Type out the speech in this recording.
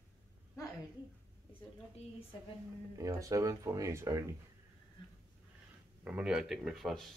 Not early. It's already 7. Yeah, 7 for me is early. Normally I take breakfast.